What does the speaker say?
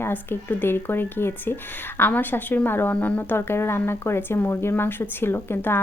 আজকে একটু দেরি করে গিয়েছি। আমার শাশুড়ি মা আরও অন্যান্য তরকারিও রান্না করেছে, মুরগির মাংস ছিল, কিন্তু।